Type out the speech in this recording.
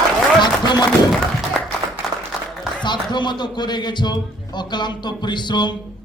সাধ্যমতো করে গেছো অক্লান্ত পরিশ্রম।